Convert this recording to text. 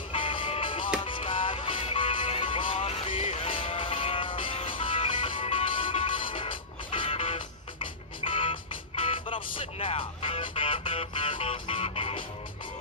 One scotch, one beer. But I'm sitting out.